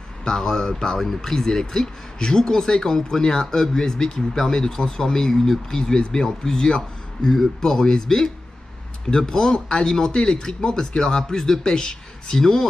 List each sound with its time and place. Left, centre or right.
0.2 s speech: centre
0.9 s speech: centre